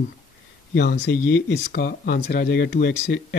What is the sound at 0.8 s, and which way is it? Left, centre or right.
Speech, left.